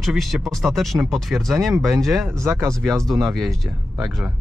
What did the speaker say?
Oczywiście ostatecznym potwierdzeniem będzie zakaz wjazdu na wjeździe. Także.